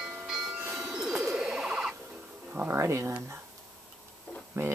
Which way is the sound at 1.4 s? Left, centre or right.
Centre.